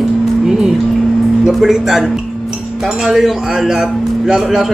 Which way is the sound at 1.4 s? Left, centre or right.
Centre.